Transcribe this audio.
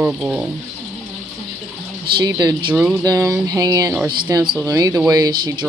She either drew them hand or stenciled them. Either way, she drew.